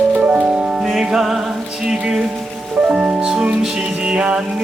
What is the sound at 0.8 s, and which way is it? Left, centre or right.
Music, centre.